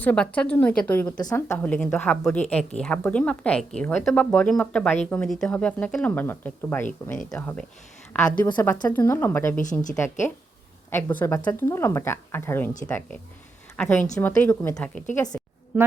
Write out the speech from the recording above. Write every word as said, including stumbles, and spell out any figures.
বাচ্চার জন্য এটা তৈরি করতে চান তাহলে কিন্তু হাফ বডি একই, হাফ বডির মাপটা একই, হয়তো বা বডির মাপটা বাড়িয়ে কমে দিতে হবে আপনাকে, লম্বার মাপটা একটু বাড়িয়ে কমে দিতে হবে। আর দুই বছর বাচ্চার জন্য লম্বাটা বিশ ইঞ্চি থাকে, এক বছর বাচ্চার জন্য লম্বাটা আঠারো ইঞ্চি থাকে, আঠারো ইঞ্চির মতো এরকমই থাকে, ঠিক আছে। নয়।